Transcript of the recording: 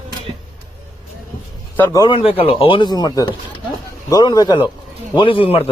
Sir, government vehicle own use ಮಾಡ್ತಾರೆ. Government vehicle own use ಮಾಡ್ತಾರೆ.